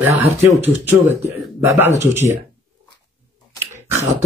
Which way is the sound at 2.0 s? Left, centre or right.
Centre.